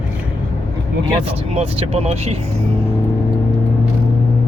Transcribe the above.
Moc cię ponosi.